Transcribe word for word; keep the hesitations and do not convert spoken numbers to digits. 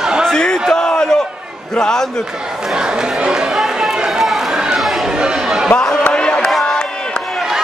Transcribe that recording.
Sì, Talo! Grande! Mamma mia, cani!